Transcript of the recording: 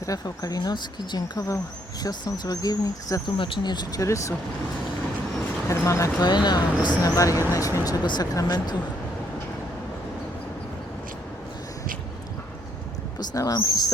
Rafał Kalinowski dziękował siostrom z Łagiewnik za tłumaczenie życiorysu Hermana Cohena, Augustyna Marii od Najświętszego Sakramentu. Poznałam historię.